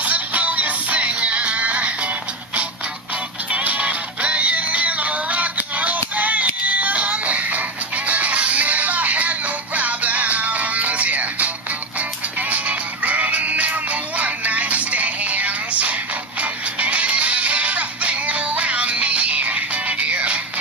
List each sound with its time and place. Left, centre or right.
0.0 s music: right
3.5 s music: right